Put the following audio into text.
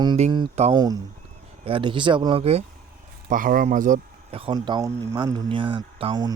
Longding town. এয়া দেখিছে আপোনালোকে, পাহাৰৰ মাজত এখন টাউন, ইমান ধুনীয়া টাউন।